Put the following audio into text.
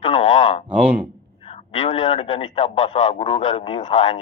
అవును. బియ్యం లేనట్టు గణిస్తే అబ్బా గురువు గారు బియ్యం సహాయం.